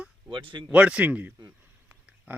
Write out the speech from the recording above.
वडशिंगी. वडशिंगी.